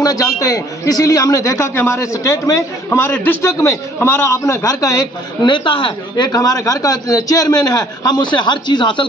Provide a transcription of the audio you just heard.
जानते हैं। इसीलिए हमने देखा कि हमारे स्टेट में, हमारे डिस्ट्रिक्ट में हमारा अपना घर का एक नेता है, एक हमारे घर का चेयरमैन है, हम उससे हर चीज़ हासिल।